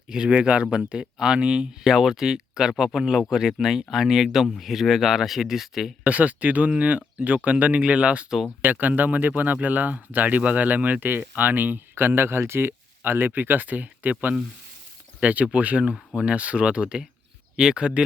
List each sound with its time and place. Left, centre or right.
0.3 s speech: right
1.8 s speech: centre
6.1 s speech: right
8.6 s speech: right
11.0 s speech: right
11.9 s speech: right
13.0 s speech: right